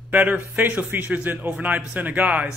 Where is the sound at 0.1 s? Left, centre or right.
Right.